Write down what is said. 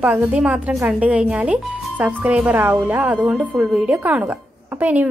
പകുതി മാത്രം കണ്ടു കഴിഞ്ഞാൽ സബ്സ്ക്രൈബർ ആവില്ല. അതുകൊണ്ട് ഫുൾ വീഡിയോ കാണുക. അപ്പോൾ ഇനി.